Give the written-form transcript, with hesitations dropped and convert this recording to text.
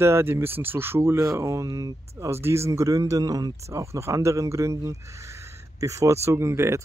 Die müssen zur Schule und aus diesen Gründen und auch noch anderen Gründen bevorzugen wir.